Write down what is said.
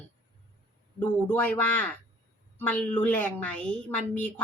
ดูด้วยว่า มันรุนแรงไหมมันมี